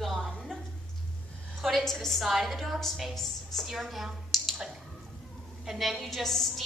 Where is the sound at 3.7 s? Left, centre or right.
Centre.